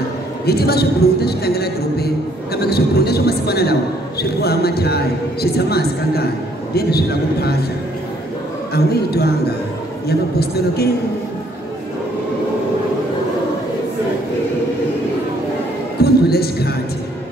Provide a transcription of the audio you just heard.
Hi tiva swikhunta swi tlangela dorobeni, kambe swikhunta swa masikwana lawa swi boha mathayi, swi tshama hansi ka nkarhi, then swi lava ku phahla. A wu yi twanga ya vapostolo ke? Kundlule xikhathi.